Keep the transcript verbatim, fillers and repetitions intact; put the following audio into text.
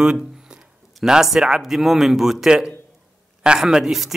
Naasir Cabdi Muumin Buute, Axmed Ifti.